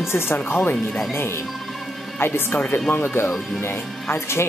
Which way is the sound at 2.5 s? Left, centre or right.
Left.